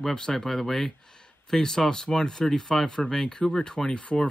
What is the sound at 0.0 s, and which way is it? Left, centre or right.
Speech, centre.